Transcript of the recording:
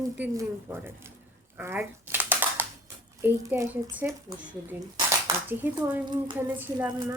2-3 দিন পরে। আর এইটা এসেছে পরশু দিন। আর যেহেতু আমি ওখানে ছিলাম না।